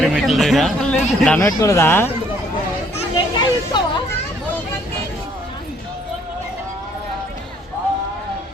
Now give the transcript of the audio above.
మెట్ల దగ్గర దండం పెట్టుకోలేదా?